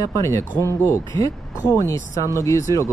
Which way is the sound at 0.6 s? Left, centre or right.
Left.